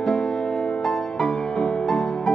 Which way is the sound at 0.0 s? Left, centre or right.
Centre.